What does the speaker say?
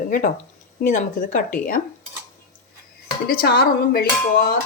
കേട്ടോ. ഇനി നമുക്കിത് കട്ട് ചെയ്യാം. ഇതിന്റെ ചാറൊന്നും വെളിയിൽ പോകാത്ത.